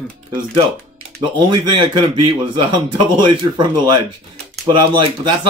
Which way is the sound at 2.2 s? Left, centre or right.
Centre.